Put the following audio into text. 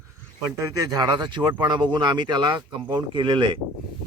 पण तरी ते झाडाचा चिवटपणा बघून आम्ही त्याला कंपाऊंड केलेलं आहे.